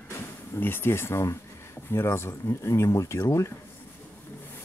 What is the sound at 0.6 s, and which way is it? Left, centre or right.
Speech, left.